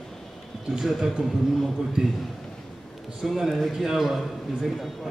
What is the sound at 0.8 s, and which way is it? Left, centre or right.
A man's voice, centre.